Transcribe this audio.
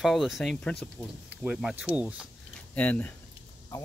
Follow the same principles with my tools, and I